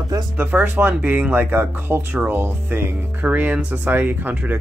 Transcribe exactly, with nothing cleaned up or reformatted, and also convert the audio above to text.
This. The first one being like a cultural thing. Korean society contradicts.